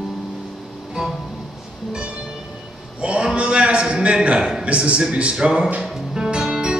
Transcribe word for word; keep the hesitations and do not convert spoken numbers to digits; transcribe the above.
Warm molasses midnight, Mississippi straw.